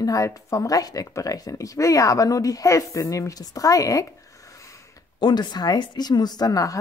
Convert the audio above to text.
Inhalt vom Rechteck berechnen. Ich will ja aber nur die Hälfte, nämlich das Dreieck. Und das heißt, ich muss dann nachher